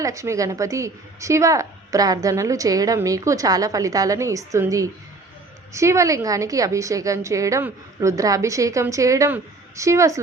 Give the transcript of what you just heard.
లక్ష్మీ గణపతి శివ ప్రార్థనలు చేయడం మీకు చాలా ఫలితాలను ఇస్తుంది. శివలింగానికి అభిషేకం చేయడం, రుద్రాభిషేకం చేయడం, శివ.